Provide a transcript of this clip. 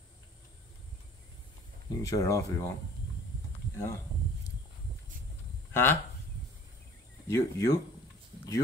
You can shut it off if you want. Yeah. Huh? You.